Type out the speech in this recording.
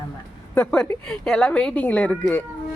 இந்த மாதிரி எல்லாம் வெயிட்டிங்கில் இருக்குது.